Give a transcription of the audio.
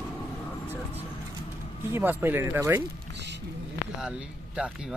আচ্ছা আচ্ছা, কি কি মাছ পাইলেন এটা ভাই? খালি টাকি।